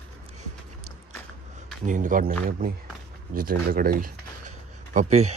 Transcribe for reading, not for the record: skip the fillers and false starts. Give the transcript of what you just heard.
नींद काटना है अपनी जितनी तक कटेगी। पप्पी।